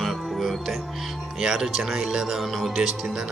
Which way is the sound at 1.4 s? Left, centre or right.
Centre.